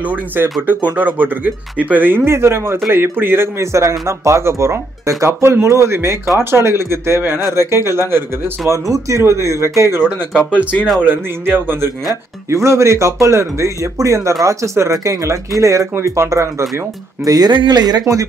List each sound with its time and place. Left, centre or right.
0.1 s speech: right
11.0 s speech: right
12.4 s speech: right
17.2 s speech: right